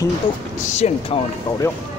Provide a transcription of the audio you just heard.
屏东县考到了。